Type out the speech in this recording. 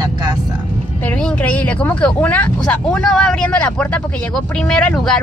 La casa. Pero es increíble, como que uno va abriendo la puerta porque llegó primero al lugar.